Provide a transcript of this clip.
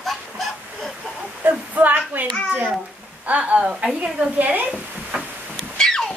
The block went down. Uh-oh. Are you going to go get it?